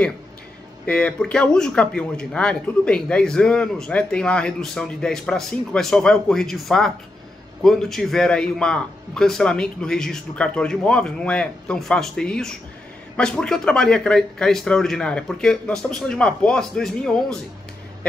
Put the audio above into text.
Porque a usucapião ordinária, tudo bem, 10 anos, né, tem lá a redução de 10 para 5, mas só vai ocorrer de fato quando tiver aí um cancelamento do registro do cartório de imóveis, não é tão fácil ter isso. Mas por que eu trabalhei a extraordinária? Porque nós estamos falando de uma posse de 2011. É